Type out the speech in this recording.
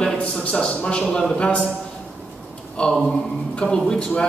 It's a success. MashaAllah, in the past couple of weeks, we